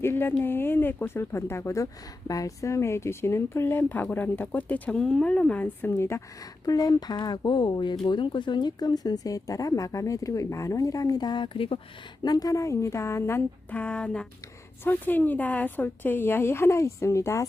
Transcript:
1년 내내 꽃을 본다고도 말씀해 주시는 플랜바고랍니다. 꽃대 정말로 많습니다. 플랜바고 모든 꽃은 입금 순서에 따라 마감해 드리고 10,000원이랍니다. 그리고 난타나입니다. 난타나 솔체입니다. 솔체 이 아이 하나 있습니다.